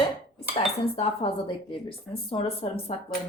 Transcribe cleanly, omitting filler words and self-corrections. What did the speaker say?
İsterseniz daha fazla da ekleyebilirsiniz. Sonra sarımsaklarımı